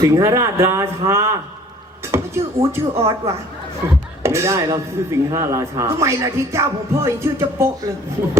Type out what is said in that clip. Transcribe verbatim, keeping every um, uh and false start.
สิงหราชราชา ไม่ชื่ออูชื่อออดวะ ไม่ได้เราชื่อสิงหราชราชา ทำไมล่ะที่เจ้าผมพ่อยังชื่อเจ้าโป๊ะเลย